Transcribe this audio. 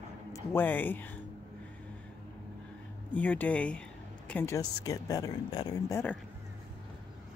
way, your day can just get better and better and better.